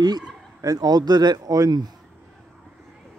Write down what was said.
Eat and order it on.